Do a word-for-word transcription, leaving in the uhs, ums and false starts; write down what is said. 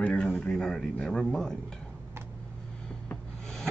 Raiders in the green already. Never mind.